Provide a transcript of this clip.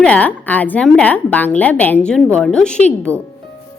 আজ আমরা বাংলা ব্যঞ্জন বর্ণ শিখব।